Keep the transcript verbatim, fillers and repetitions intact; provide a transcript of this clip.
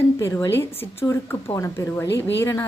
பெருவழி, சிற்றூருக்குப் போன பெருவழி, வீரனார்.